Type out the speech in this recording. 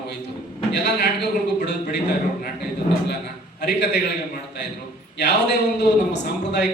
ಹೋಯ್ತು. ಎಲ್ಲ ನಾಟಕಗಳಿಗೂ ಬಡಿತಾ ಇದ್ರು ನಾಟಕ, ಇದು ತಬಲಾನ ಹರಿಕತೆಗಳಿಗೆ ಮಾಡ್ತಾ ಇದ್ರು. ಯಾವುದೇ ಒಂದು ನಮ್ಮ ಸಾಂಪ್ರದಾಯಿಕ.